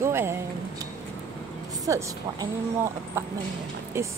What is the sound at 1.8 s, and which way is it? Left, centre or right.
Speech, centre.